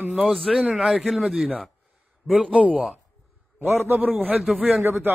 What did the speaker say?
موزعين على كل مدينة بالقوة، غير طبرق وحلتوا فيها قبل.